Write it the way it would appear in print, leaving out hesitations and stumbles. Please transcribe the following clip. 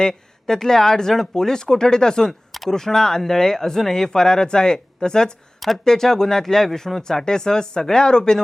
त्यातले 8 जण पोलीस कोठडीत असून कृष्णा आंधळे अजूनही फरारच आहे. तसंच हत्येच्या गुन्ह्यातल्या विष्णू चाटेसह सगळ्या आरोपींवर.